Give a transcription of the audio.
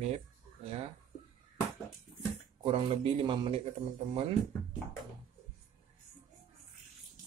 Ya, kurang lebih 5 menit ya teman-teman.